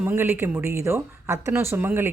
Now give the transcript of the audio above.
சுமங்கலிக்கு முடியுதோ அத்தனை சுமங்கலி.